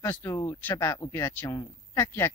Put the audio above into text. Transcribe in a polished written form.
Po prostu trzeba ubierać się tak, jak